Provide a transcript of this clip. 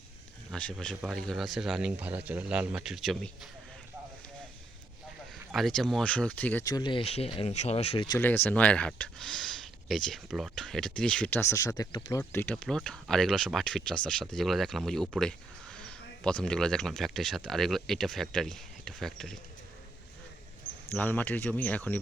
আশেপাশে বাড়িঘর আছে, রানিং ভাড়া চলে, লাল মাটির জমি। আরিচা মহাসড়ক থেকে চলে এসে সরাসরি চলে গেছে নয়ারহাট। এই যে প্লট, এটা 30 ফিট রাস্তার সাথে একটা প্লট, দুইটা প্লট, আর এগুলো সব 8 ফিট রাস্তার সাথে, যেগুলো দেখলাম ওই উপরে প্রথম যেগুলো দেখলাম ফ্যাক্টরির সাথে। আর এগুলো এটা ফ্যাক্টরি, এটা ফ্যাক্টরি। লাল মাটির জমি এখনই।